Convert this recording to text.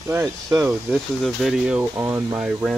Alright, so this is a video on my